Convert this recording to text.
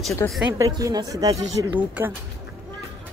Eu tô sempre aqui na cidade de Lucca.